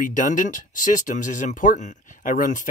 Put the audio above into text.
Redundant systems is important. I run